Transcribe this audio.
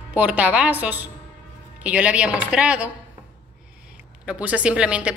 Portavasos que yo le había mostrado. Lo puse simplemente